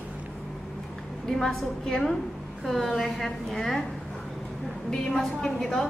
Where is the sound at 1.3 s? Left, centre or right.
Centre.